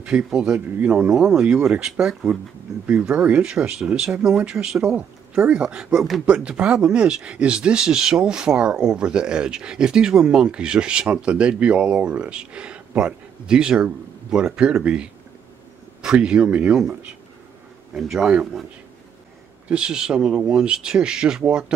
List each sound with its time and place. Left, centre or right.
0.0 s speech: centre
17.9 s speech: centre
19.7 s speech: centre